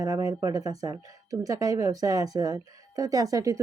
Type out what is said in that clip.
घराबाहेर पडत असाल, तुमचा काही व्यवसाय असेल, तर त्यासाठी.